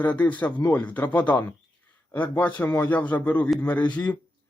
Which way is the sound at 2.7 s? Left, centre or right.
Left.